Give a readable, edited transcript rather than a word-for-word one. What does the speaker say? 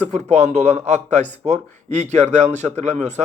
0 puanda olan Aktaş Spor ilk yarıda yanlış hatırlamıyorsam.